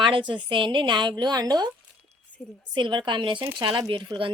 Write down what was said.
Model చూసేయండి. Navy blue and silver combination చాలా బ్యూటిఫుల్గా ఉంది.